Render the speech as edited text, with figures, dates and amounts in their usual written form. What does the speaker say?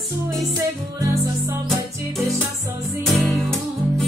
Sua insegurança só vai te deixar sozinho.